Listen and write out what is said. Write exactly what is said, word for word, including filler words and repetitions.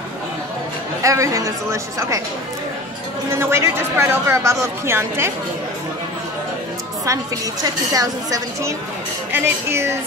Everything is delicious. Okay. And then the waiter just brought over a bottle of Chianti San Felice two thousand seventeen, and it is